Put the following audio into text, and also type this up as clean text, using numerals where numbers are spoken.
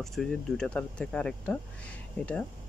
সুইচের দুইটা তার থেকে আরেকটা এটা।